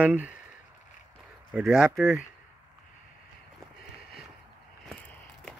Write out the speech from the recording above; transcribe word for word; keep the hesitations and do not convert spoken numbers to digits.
Ford Raptor.